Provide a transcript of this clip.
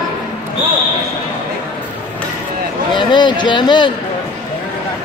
Jam in, jam in.